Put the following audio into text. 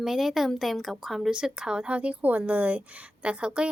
ไม่ได้เติมเต็มกับความรู้สึกเขาเท่าที่ควรเลย แต่เขาก็